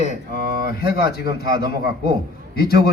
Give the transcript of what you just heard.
해가 지금 다 넘어갔고 이쪽은.